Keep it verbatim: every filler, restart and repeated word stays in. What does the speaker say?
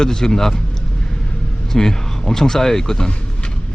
그래도 지금 나 지금 엄청 쌓여 있거든.